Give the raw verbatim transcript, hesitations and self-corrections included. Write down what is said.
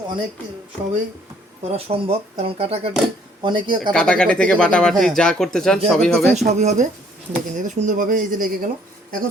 অনেক সবই করা সম্ভব, কারণ কাটাকাটি অনেকে কাটাকাটি থেকে বাটাবাটি যা করতে চান সবই হবে, সবই হবে। দেখেন এটা সুন্দরভাবে এই যে লেগে গেল। এখন।